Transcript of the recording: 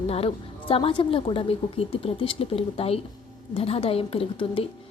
ఉన్నారు. సమాజంలో కూడా మీకు కీర్తి ప్రతిష్టలు పెరుగుతాయి. ధనాదాయం పెరుగుతుంది.